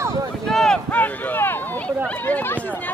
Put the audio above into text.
There we go. Open up.